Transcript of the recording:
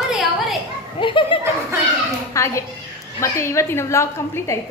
ಅವರೇ. ಹಾಗೆ ಮತ್ತೆ ಇವತ್ತಿನ ವ್ಲಾಗ್ ಕಂಪ್ಲೀಟ್ ಆಯಿತು.